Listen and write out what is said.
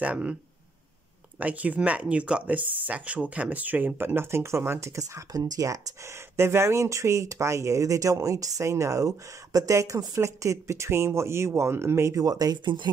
Like you've met and you've got this sexual chemistry, but nothing romantic has happened yet. They're very intrigued by you. They don't want you to say no, but they're conflicted between what you want and maybe what they've been